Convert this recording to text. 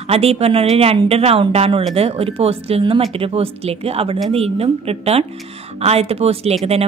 അത് ഈ പറഞ്ഞ പോലെ 2 റൗണ്ടാണുള്ളത്. ഒരു പോസ്റ്റിൽ നിന്ന് മറ്റൊരു പോസ്റ്റിലേക്ക്, അവിടുന്ന് വീണ്ടും റിട്ടേൺ ആദ്യത്തെ പോസ്റ്റിലേക്ക് തന്നെ.